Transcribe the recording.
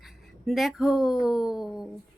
দেখো।